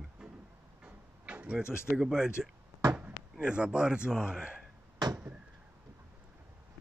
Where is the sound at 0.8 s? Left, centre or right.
Right.